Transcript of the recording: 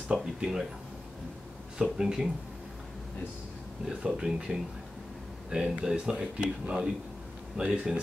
Stop eating, right? Stop drinking? Yes. Yeah, stop drinking. And it's not active now. Now you can.